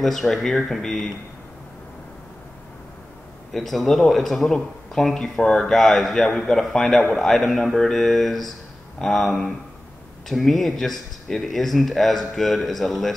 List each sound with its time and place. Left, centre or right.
0.0 s speech: centre
3.5 s a man's voice: centre